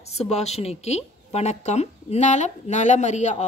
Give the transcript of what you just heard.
சுபாஷினிக்கு வணக்கம். நலம் நலமறிய.